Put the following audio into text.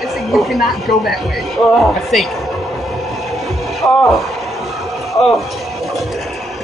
You cannot go that way. Oh. I think. Oh. Oh.